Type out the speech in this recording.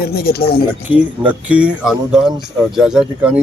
निर्णय घेतला जाणार? नक्की नक्की अनुदान ज्या ज्या ठिकाणी.